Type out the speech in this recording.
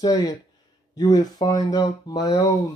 Say it. You will find out my own.